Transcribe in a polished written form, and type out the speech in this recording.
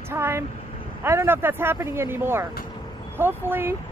Time. I don't know if that's happening anymore. Hopefully.